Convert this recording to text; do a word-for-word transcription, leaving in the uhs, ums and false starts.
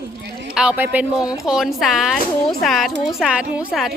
เอาไปเป็นมงคลสาธุสาธุสาธุสาธุ